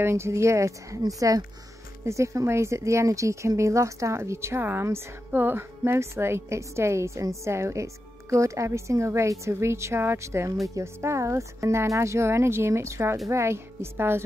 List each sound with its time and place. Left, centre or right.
0.0 s a woman's voice: right